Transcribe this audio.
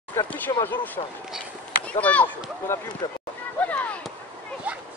Oskar, ty się masz ruszać. Dawaj, Masiu, to na piłkę.